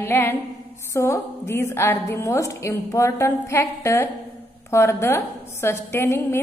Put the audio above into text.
Land. So these are the most important factor for the sustaining.